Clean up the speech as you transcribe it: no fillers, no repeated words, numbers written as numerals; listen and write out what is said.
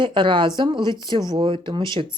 Разом лицьовою, тому що